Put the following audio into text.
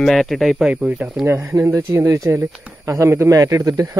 മാറ്റ് type ആയി പോയിട്ട്. അപ്പം ഞാൻ എന്താ ചെയ്യുന്നത് വെച്ചാൽ ആ സമയത്ത് മാറ്റ് എടുത്തിട്ട്